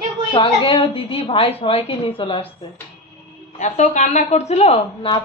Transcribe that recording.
সঙ্গে দিদি ভাই সবাইকে নিয়ে চলে আসছে। এত কান্না করছিল না।